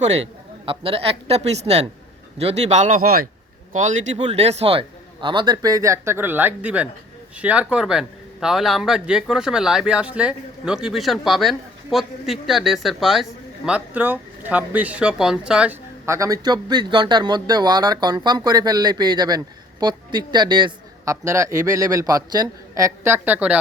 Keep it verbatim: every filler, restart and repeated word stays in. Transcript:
করে আপনারা একটা পিস নেন, যদি ভালো হয়, কোয়ালিটিফুল ড্রেস হয়, আমাদের পেজে একটা করে লাইক দিবেন, শেয়ার করবেন, তাহলে আমরা যে কোনো সময় লাইভে আসলে নোটিফিকেশন পাবেন। প্রত্যেকটা ড্রেসের প্রাইস মাত্র ছাব্বিশশো পঞ্চাশ। আগামী চব্বিশ ঘন্টার মধ্যে অর্ডার কনফার্ম করে ফেললেই পেয়ে যাবেন। প্রত্যেকটা ড্রেস আপনারা এভেলেবেল পাচ্ছেন একটা একটা করে।